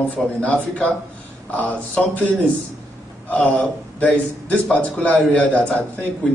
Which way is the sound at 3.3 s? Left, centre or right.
Centre.